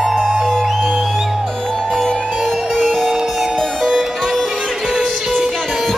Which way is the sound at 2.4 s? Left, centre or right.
Centre.